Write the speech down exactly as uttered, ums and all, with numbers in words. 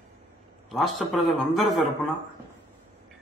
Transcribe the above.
రాష్ట్ర ప్రజలందరి తరపున.